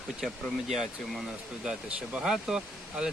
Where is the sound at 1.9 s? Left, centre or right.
Right.